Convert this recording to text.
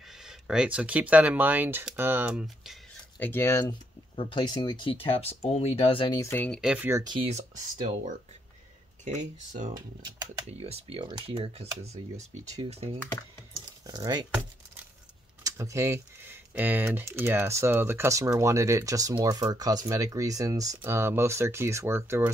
Right, so keep that in mind. Again, replacing the keycaps only does anything if your keys still work. Okay, so I'm gonna put the USB over here because there's a USB 2 thing. All right. Okay, and yeah, so the customer wanted it just more for cosmetic reasons. Most of their keys work. There